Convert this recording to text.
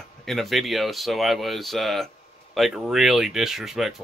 in a video, so I was like really disrespectful.